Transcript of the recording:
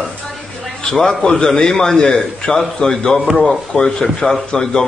Svako zanimanje časno i dobro koje se časno i dobro